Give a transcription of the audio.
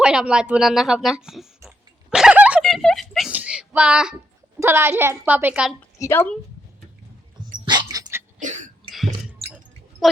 ไปทำลายตัวนั้นนะครับนะ มาทลายแทนมาไปกันอีดม